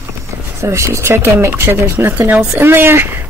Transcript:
So she's checking, make sure there's nothing else in there.